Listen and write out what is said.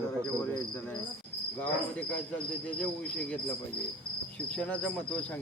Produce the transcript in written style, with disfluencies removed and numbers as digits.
वर यायचं नाही. गावामध्ये काय चालतंय त्याच्या विषय घेतला पाहिजे. शिक्षणाचं महत्त्व सांग.